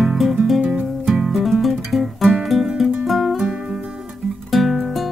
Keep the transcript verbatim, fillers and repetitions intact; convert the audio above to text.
(no speech)